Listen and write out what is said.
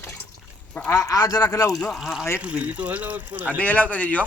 આ જરાક હલાવજો. હા, હેઠું બીજું. તો હલાવવું જ પડે. આ બે હલાવતા જજો.